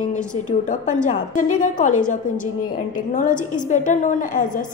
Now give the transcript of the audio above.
Institute of Punjab. Chandigarh College of Engineering and Technology is better known as the